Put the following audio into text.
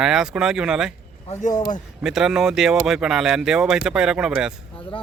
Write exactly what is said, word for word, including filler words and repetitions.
आणि आज कुणाला घेऊन आलाय? आज देवाबाई. मित्रांनो, देवाभाई पण आलाय आणि देवाभाईचा पायरा कोणाबर आहे आज? आज.